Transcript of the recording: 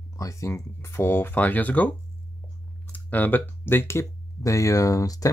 I think 4 or 5 years ago. But they keep the stem.